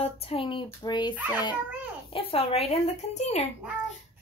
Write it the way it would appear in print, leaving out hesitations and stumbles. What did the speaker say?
Tiny bracelet. It fell right in the container.